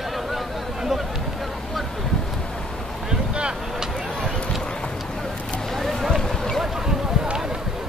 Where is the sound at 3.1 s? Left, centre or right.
Right.